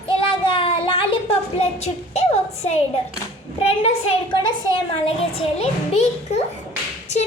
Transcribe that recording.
ఇలాగా లాలీపాప్ల చుట్టి ఒక సైడ్, రెండో సైడ్ కూడా సేమ్ అలాగే చేయాలి. బీక్.